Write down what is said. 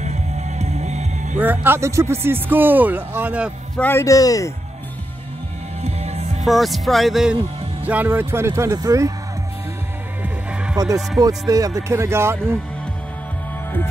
We're at the Triple C School on a Friday, first Friday in January 2023, for the sports day of the kindergarten. And